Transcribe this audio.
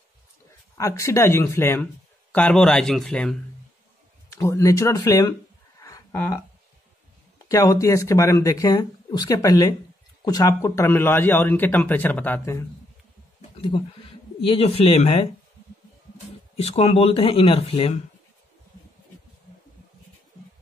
Oxidising flame, carburising flame. Natural flame क्या होती है इसके बारे में देखे हैं। उसके पहले कुछ आपको टर्मिनोलॉजी और इनके टेम्परेचर बताते हैं। देखो, ये जो फ्लेम है इसको हम बोलते हैं इनर फ्लेम।